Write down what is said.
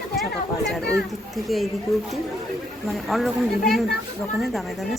ছাপা পাওয়া যায়। আর ওই দিক থেকে এই দিকে অবধি মানে অনেক রকম বিভিন্ন রকমের দামে দামে।